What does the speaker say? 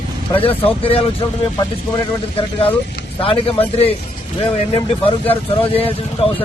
ప్రజల సౌకర్యాలు వచ్చినప్పుడు మేము పట్టించుకోమనేటువంటిది కరెక్ట్ కాదు. స్థానిక మంత్రి మేము ఎన్ఎండి ఫరూక్ గారు చొరవ చేయాల్సిన అవసరం.